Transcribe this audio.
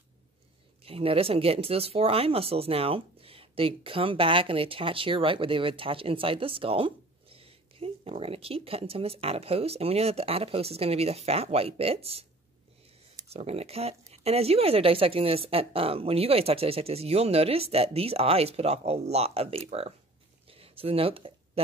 Okay, notice I'm getting to those four eye muscles now. They come back and they attach here, right where they would attach inside the skull. Okay, and we're going to keep cutting some of this adipose. And we know that the adipose is going to be the fat white bits. So we're going to cut. And as you guys are dissecting this, when you guys start to dissect this, you'll notice that these eyes put off a lot of vapor. So the note